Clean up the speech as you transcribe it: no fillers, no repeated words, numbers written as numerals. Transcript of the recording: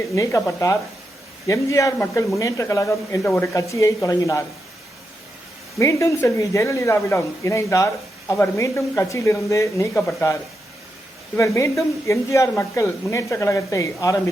நீக்கப்பட்டார். எம்ஜிஆர் மக்கள் முன்னேற்றக் கழகம் என்ற ஒரு கட்சியை தொடங்கினார். மீண்டும் செல்வி ஜெயலலிதாவிடம் இணைந்தார். அவர் மீண்டும் கட்சியிலிருந்து நீக்கப்பட்டார். இவர் மீண்டும் எம்ஜிஆர் மக்கள் முன்னேற்றக் கழகத்தை ஆரம்பித்தார்.